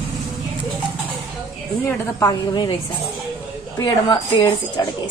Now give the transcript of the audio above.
यिनीबाट त पाकेको पनि रहेछ। पेड़मा पेड़ से चढ़ के।